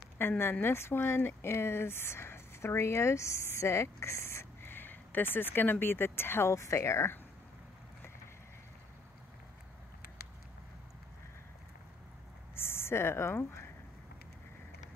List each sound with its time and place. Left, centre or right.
0.4 s speech: left
12.5 s speech: left